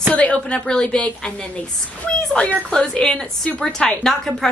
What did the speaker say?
So they open up really big and then they squeeze all your clothes in super tight. Not compression.